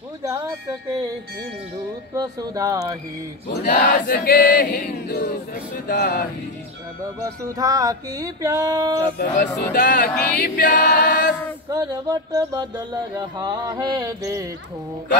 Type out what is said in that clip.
बुझा सके हिंदुत्व सुधाही, बुझा सके हिंदुत्व सुधाही। सब वसुधा की प्यास, सब वसुधा की प्यास। करवट बदल रहा है देखो।